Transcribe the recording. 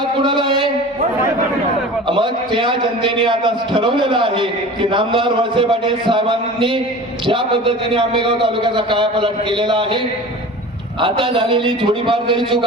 कुणाला आहे? मग त्या जनतेने आता ठरवलेलं आहे की नामदार वळसे पाटील साहेबांनी ज्या पद्धतीने आंबेगाव तालुक्याचा कायापालट केलेला आहे, आता झालेली थोडीफार जरी चूक.